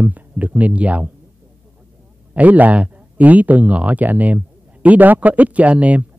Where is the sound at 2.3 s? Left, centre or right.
Right.